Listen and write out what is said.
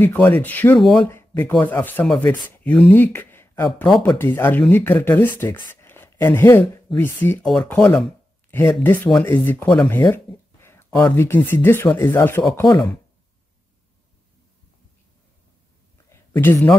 We call it Shearwall because of some of its unique properties or unique characteristics. And here we see our column. Here, this one is the column here, or we can see this one is also a column, which is not